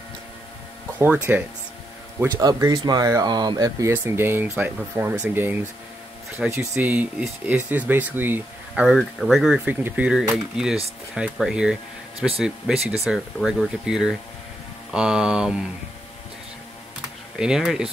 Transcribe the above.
Cortex, which upgrades my FPS in games, like performance in games. As you see, it's just basically a regular freaking computer. You just type right here. It's basically just a regular computer. And it's